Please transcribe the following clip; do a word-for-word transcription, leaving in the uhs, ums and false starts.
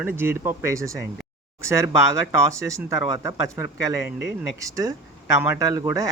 జీడిపప్పు వేసేసేయండి. ఒకసారి బాగా టాస్ చేసిన తర్వాత పచ్చిమిరపకాయలు వేయండి. నెక్స్ట్ టమాటాలు కూడా.